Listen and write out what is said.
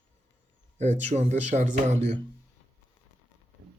Evet, şu anda şarjı alıyor.